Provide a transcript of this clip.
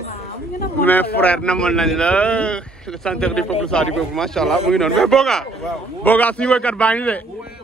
Mais frère, namoon nañ la, le centre du peuple, ça du peuple, macha Allah, mu ngi noonu. Mais Boga, Boga, suñu woykat baa ngi de.